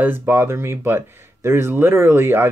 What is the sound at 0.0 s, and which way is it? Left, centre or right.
Speech, right.